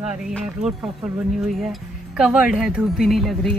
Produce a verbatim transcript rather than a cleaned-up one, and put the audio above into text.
आ रही है, road proper बनी हुई है, कवर्ड है, धूप भी नहीं लग रही है।